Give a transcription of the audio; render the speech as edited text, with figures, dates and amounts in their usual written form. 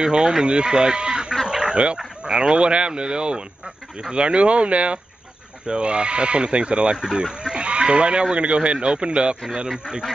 New home and just like, well, I don't know what happened to the old one. This is our new home now. So that's one of the things that I like to do. So right now we're going to go ahead and open it up and let them